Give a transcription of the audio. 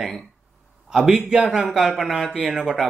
දැන් අවිජ්ජා සංකල්පනා තියෙනකොට.